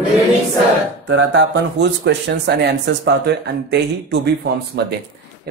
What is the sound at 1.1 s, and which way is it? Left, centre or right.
Speech, right.